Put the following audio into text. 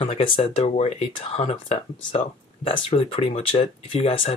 And like I said, there were a ton of them. So that's really pretty much it. If you guys have